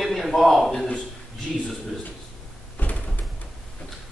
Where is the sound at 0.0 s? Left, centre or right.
Centre.